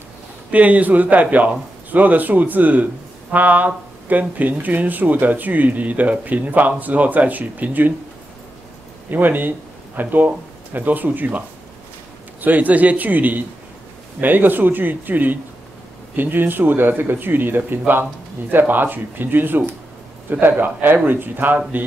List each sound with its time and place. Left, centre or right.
0.5 s speech: right
9.1 s speech: right